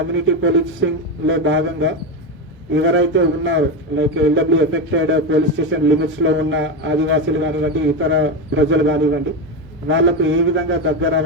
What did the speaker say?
Community policing లో భాగంగా ఎవరైతే ఉన్నారో, like LW affected police station limits లో ఉన్న ఆదివాసీలు కానివ్వండి, ఇతర ప్రజలు కానివ్వండి, వాళ్లకు ఏ విధంగా దగ్గర.